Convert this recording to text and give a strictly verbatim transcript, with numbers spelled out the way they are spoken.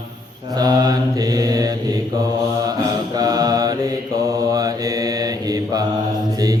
สันทิทิโก อากาลิโกเอหิปัสสิ